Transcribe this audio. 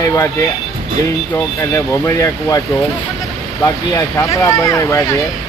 આવ્યા છે, ગ્રીન ચોક અને ભમરિયા કુવા ચોક. બાકી આ છાપરા બનાવ્યા છે.